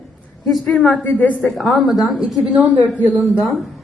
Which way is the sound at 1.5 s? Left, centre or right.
Centre.